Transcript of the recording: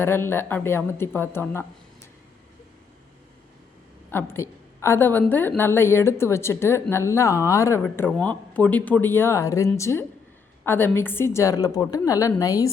விரலில் அப்படி அமுத்தி பார்த்தோன்னா அப்படி அதை வந்து நல்லா எடுத்து வச்சுட்டு நல்லா ஆற விட்டுருவோம். பொடி பொடியாக அரிஞ்சு அதை மிக்சி ஜாரில் போட்டு நல்லா நைஸ்.